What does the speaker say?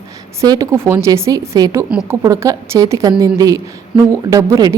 సేటుకు phone చేసి, సేటు ముక్కు పుడక చేతికందింది, నువ్వు డబ్బు రెడీ.